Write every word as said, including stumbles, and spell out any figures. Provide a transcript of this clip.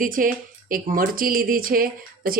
છે, એક મરચી લીધી છે, પછી.